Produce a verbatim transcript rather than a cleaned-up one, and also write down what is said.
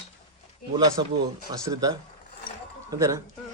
మూలాసపు అశ్రిత, అంతేనా?